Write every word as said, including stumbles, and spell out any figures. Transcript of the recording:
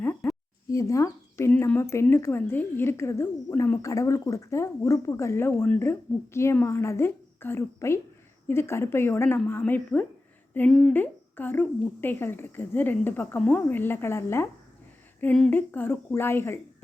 இதுதான் பெண், நம்ம பெண்ணுக்கு வந்து இருக்கிறது நம்ம கடவுள் கொடுத்த உறுப்புகளில் ஒன்று முக்கியமானது கருப்பை. இது கருப்பையோட நம்ம அமைப்பு. ரெண்டு கரு முட்டைகள் இருக்குது, ரெண்டு பக்கமும் வெள்ளை கலரில் ரெண்டு கரு குழாய்கள்.